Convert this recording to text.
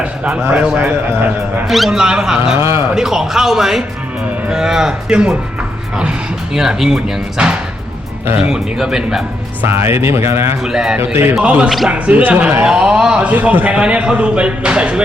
ร้าน มาเร็วมาเร็ว มีคนไลน์มาถามแล้ววันนี้ของเข้าไหมเที่ยงหมุน นี่ขนาดพี่หงุ่นยังสั่งนะพี่หงุ่นนี่ก็เป็นแบบ สายนี้เหมือนกันนะ ดูแล healthy เขามาสั่งซื้อ ช่วงไหน มาซื้อของแข็งอะไรเนี่ยเขาดูไปใส่ชุด